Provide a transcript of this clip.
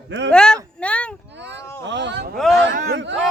หนึ่ง สอง